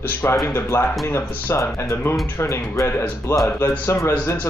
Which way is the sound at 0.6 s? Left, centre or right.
Left.